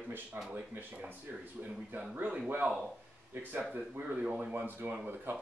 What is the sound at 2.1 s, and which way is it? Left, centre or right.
Speech, right.